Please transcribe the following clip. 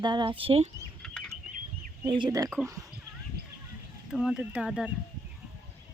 দাদার আছে, এই যে দেখো তোমাদের দাদার।